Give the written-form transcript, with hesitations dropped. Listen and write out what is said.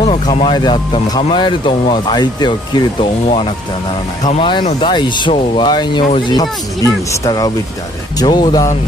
どの構えであっても、構えると思わず相手を切ると思わなくてはならない。構えの第一章は、場合に応じ、かつ理に従うべきである。上段。